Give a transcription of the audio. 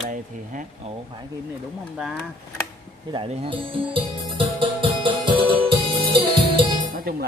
Đây thì hát, ủa phải phim này đúng không ta? Cái đại đi ha. Nói chung là.